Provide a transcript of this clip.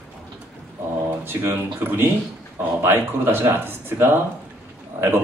지금 그분이 마이크로닷이라는 아티스트가 앨범.